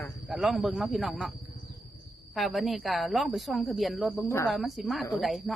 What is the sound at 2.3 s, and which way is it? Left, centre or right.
Speech, centre.